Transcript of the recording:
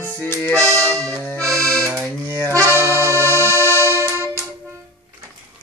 Me engañaba.